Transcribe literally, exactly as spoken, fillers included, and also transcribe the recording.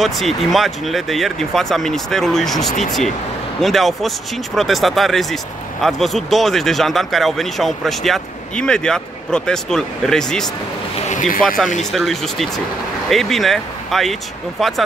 Toții imaginile de ieri din fața Ministerului Justiției, unde au fost cinci protestatari Rezist. Ați văzut douăzeci de jandarmi care au venit și au împrăștiat imediat protestul Rezist din fața Ministerului Justiției. Ei bine, aici, în fața